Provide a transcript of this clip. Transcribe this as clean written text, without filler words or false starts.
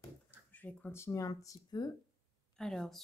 Je vais continuer un petit peu. Alors,